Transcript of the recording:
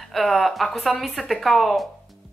Ako sad mislite kao